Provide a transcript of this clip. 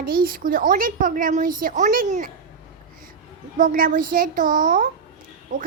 স্কুলে অনেক প্রোগ্রাম হয়েছে, অনেক প্রোগ্রাম হয়েছে। তো।